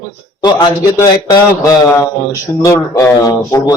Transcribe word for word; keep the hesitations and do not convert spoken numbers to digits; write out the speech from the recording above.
তো আজকে তো একটা আহ, সুন্দর আহ, বলবো।